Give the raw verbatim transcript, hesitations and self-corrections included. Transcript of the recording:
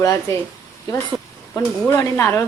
गुळाचे किंवा सु पण गूळ आणि नारळ.